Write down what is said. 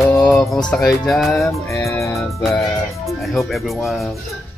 So, kamusta kayo dyan? And I hope everyone